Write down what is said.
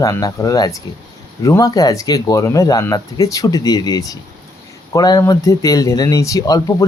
রান্না করার। আজকে রুমাকে আজকে গরমে রান্নার থেকে ছুটি দিয়ে দিয়েছি। কড়াইয়ের মধ্যে তেল ঢেলে নিয়েছি, অল্প।